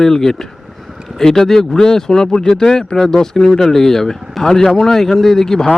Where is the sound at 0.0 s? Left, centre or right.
Centre.